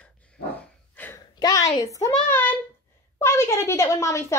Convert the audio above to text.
Guys, come on. Why we gotta do that when Mommy